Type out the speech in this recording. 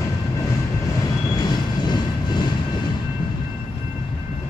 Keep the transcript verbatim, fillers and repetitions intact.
(no speech)